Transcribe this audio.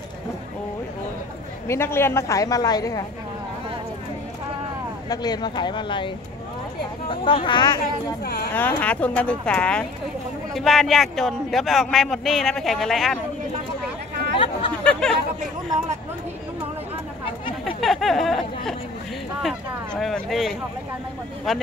โอ้ยโอ้ยมีนักเรียนมาขายมาลัยด้วยค่ะ นักเรียนมาขายมาลัย ต้องหาทุนการศึกษา ที่บ้านยากจน เดี๋ยวไปออกไม้หมดนี่นะไปแข่งกับไรอัน รุ่นน้องรุ่นพี่รุ่นน้องไรอันนะคะ ไม่หมดนี่ ออกรายการไม่หมดนี่ วัน